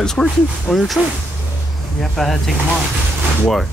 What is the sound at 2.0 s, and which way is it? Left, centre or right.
Speech, centre.